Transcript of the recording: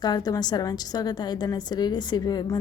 तुम्हा सर्वांचे स्वागत आहे धनश्री रेसिपीमध्ये.